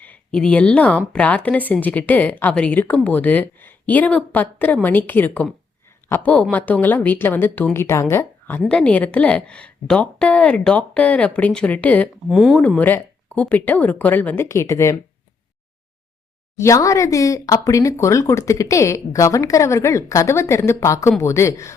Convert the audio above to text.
இது எல்லாம் பிரார்த்தனை செஞ்சுக்கிட்டு அவர் இருக்கும்போது இரவு 10:30 மணிக்கு இருக்கும். அப்போ மற்றவங்கெல்லாம் வீட்டில் வந்து தூங்கிட்டாங்க. அந்த நேரத்தில் டாக்டர் டாக்டர் அப்படின்னு சொல்லிட்டு 3 முறை கூப்பிட்ட ஒரு குரல் வந்து கேட்டது. யாரது அப்படின்னு குரல் கொடுத்துக்கிட்டே கவன்கர் அவர்கள் கதவை திறந்து பார்க்கும்போது